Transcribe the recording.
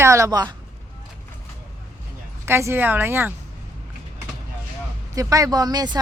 แล้วล่ะบ่ ใกล้สิแล้วแล้วยัง จะไปบ่เมษา?